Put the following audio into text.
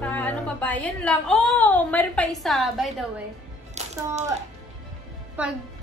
Ano pa ba? Yan lang. Oh, mayroon pa isa, by the way. So, pag